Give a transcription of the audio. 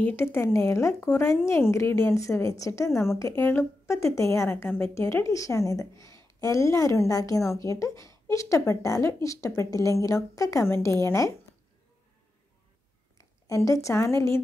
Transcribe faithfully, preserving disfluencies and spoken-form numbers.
വീട്ടിൽ തന്നെയുള്ള കുറഞ്ഞ ഇൻഗ്രീഡിയൻസ് വെച്ചിട്ട് നമുക്ക് എളുപ്പത്തിൽ തയ്യാറാക്കാൻ പറ്റിയ ഒരു ഡിഷാണിത്. എല്ലാവരും ഉണ്ടാക്കി നോക്കിയിട്ട് ഇഷ്ടപ്പെട്ടാലും ഇഷ്ടപ്പെട്ടില്ലെങ്കിലൊക്കെ കമൻറ്റ് ചെയ്യണേ. എന്റെ ചാനൽ.